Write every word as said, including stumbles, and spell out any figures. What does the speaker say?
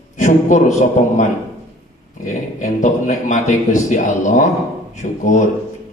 Syukur sapa man. Nggih, entuk nikmate Gusti Allah, syukur.